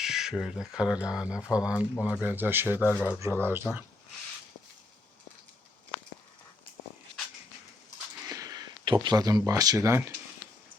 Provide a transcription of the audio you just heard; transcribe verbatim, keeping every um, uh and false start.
Şöyle kara lahana falan, buna benzer şeyler var buralarda. Topladım bahçeden.